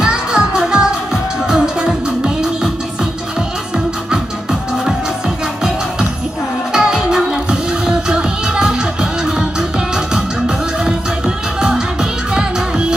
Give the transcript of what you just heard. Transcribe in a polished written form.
心もっと夢見たシチュエーション、あなたと私だけ世界たいの。夏の恋は儚くて思わせぶりもありじゃない。